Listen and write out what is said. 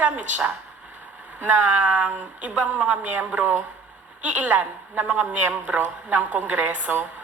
Gamit siya ng ibang mga miyembro, iilan na mga miyembro ng Kongreso.